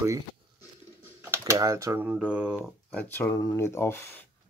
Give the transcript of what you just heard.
Okay, I turn it off.